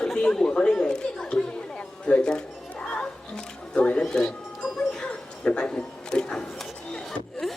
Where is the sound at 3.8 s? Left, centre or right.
Left.